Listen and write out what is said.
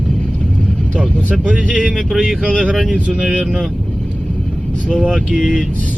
Так, ну це, по ідеї, ми проїхали границю, мабуть, Словакії.